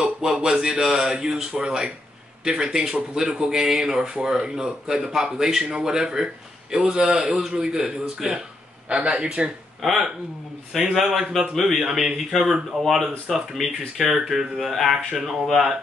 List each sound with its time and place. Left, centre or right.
0.0 s speech: centre
9.8 s speech: centre
13.6 s speech: centre
13.9 s speech: centre